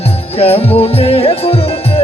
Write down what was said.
কেমনে গুরুর।